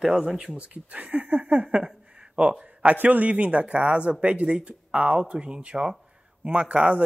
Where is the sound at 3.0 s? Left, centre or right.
Right.